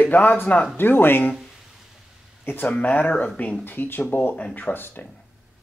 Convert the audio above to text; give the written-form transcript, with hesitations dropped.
God's not doing. It's a matter of being teachable and trusting.